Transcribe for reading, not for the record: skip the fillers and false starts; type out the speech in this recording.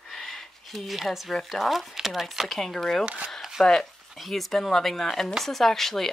He has ripped off. He likes the kangaroo, but he's been loving that. And this is actually